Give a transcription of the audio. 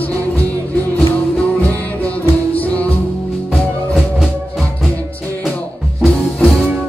I need your love no later than sun. I can't tell.